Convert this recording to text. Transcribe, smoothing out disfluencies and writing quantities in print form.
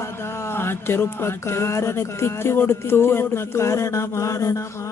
ആ ചെറുപ്പക്കാരൻ എത്തിച്ചു കൊടുത്തു എന്ന കാരണമാണ്.